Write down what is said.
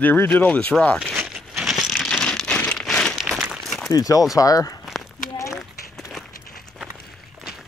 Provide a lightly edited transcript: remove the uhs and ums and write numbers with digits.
They redid all this rock. Can you tell it's higher? Yeah.